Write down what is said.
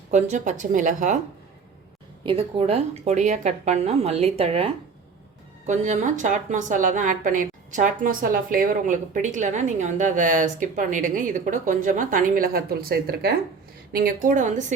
கொஞ்சம் பச்சை மிளகாய், இது கூட பொடியாக கட் பண்ண மல்லித்தழை, கொஞ்சமாக சாட் மசாலா தான் ஆட் பண்ணி. சாட் மசாலா ஃப்ளேவர் உங்களுக்கு பிடிக்கலன்னா நீங்கள் வந்து அதை ஸ்கிப் பண்ணிவிடுங்க. இது கூட கொஞ்சமாக தனி மிளகாத்தூள் சேர்த்துருக்கேன். நீங்கள் கூட வந்து.